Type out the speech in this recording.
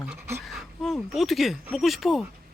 어떻게 먹고 싶어?